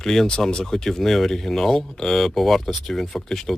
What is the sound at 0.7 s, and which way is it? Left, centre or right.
Speech, centre.